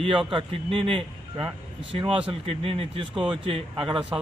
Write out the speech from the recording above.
ఈ యొక్క కిడ్నీని, శ్రీనివాసుల కిడ్నీని తీసుకువచ్చి అక్కడ.